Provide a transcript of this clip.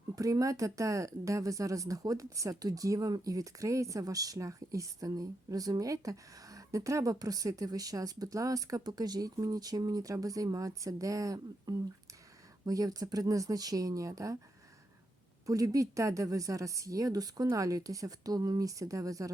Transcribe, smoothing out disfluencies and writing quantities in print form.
Приймете те, де ви зараз знаходитеся, тоді вам і відкриється ваш шлях істинний. Розумієте? Не треба просити весь час: "Будь ласка, покажіть мені, чим мені треба займатися, де моє це предназначення". Да? Полюбіть те, де ви зараз є, досконалюйтеся в тому місці, де ви зараз.